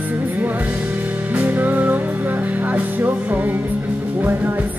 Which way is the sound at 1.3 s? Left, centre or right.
Right.